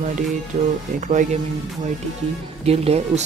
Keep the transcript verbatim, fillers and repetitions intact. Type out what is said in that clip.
हमारी जो एक रॉय gaming Y T की गिल्ड है उस।